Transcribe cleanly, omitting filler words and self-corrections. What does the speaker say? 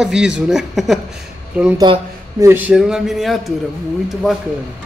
Aviso, né? Pra não tá mexendo na miniatura. Muito bacana.